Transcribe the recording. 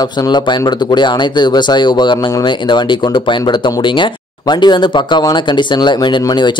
ஆப்ஷனில் பயன்படுத்தக்கூடிய அனைத்து விவசாய உபகரணங்களுமே இந்த வண்டி கொண்டு பயன்படுத்த முடியுங்க. வண்டி வந்து பக்காவான கண்டிஷனில் மெயின்டைன் பண்ணி வச்சு.